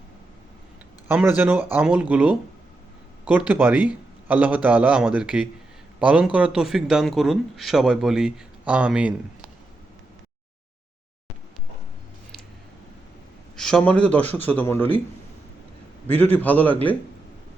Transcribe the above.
আমরা যেন আমলগুলো করতে পারি, আল্লাহ তাআলা আমাদেরকে পালন করার তৌফিক দান করুন। সবাই বলি আমিন। সম্মানিত দর্শক শ্রোতা মণ্ডলী, ভিডিওটি ভালো লাগলে